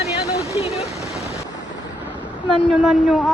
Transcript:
ഞാൻ നോക്കിയിരുന്നു. നന്നു നന്നു.